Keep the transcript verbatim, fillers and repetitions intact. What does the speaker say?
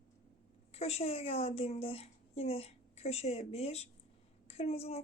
Köşeye geldiğimde yine köşeye bir, kırmızı.